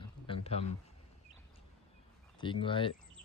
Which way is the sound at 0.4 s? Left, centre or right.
Centre.